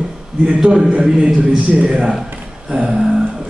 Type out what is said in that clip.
Direttore del gabinetto di era.